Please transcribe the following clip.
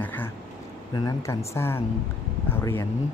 นะคะ ดังนั้นการสร้าง เหรียญ